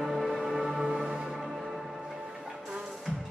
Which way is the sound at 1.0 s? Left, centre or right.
Centre.